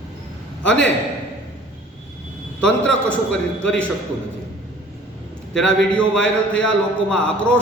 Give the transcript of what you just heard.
અને તંત્ર કશું કરી શકતું નથી. તેના વિડીયો વાયરલ થયા, લોકોમાં આક્રોશ.